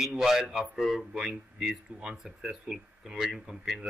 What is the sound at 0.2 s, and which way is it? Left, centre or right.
A man's voice, centre.